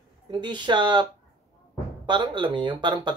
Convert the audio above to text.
Hindi siya, parang alam niyo, parang